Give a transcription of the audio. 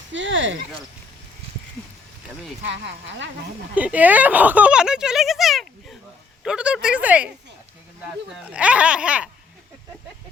এ ভগবান, চলে গেছে, টোটোতে উঠতে গেছে। হ্যাঁ হ্যাঁ হ্যাঁ।